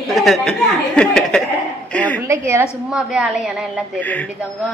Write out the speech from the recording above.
என் பிள்ளைக்கு எல்லாம் சும்மா அப்படியே அலையும், ஏன்னா எல்லாம் தெரியும். இப்படி தங்கம்.